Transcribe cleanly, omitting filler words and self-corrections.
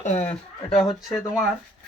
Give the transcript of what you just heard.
এটা হচ্ছে তোমার।